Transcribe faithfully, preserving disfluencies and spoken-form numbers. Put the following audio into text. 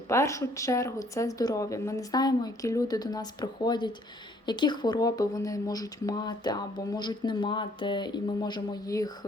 В першу чергу це здоров'я. Ми не знаємо, які люди до нас приходять, які хвороби вони можуть мати або можуть не мати, і ми можемо їх.